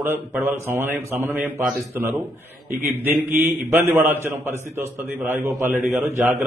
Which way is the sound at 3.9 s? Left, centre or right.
Right.